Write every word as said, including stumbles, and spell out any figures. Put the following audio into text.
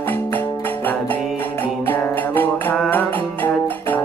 Habibina Muhammad.